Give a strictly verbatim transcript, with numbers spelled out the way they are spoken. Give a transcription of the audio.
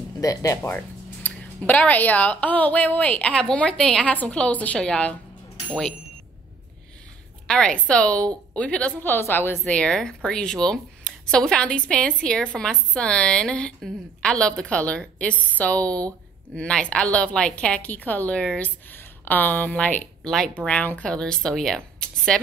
That, that part. But all right, y'all. Oh, wait, wait, wait. I have one more thing. I have some clothes to show y'all. Wait. All right, so we picked up some clothes while I was there, per usual. So we found these pants here for my son. I love the color. It's so nice. I love like khaki colors, um, like light brown colors. So yeah, seven.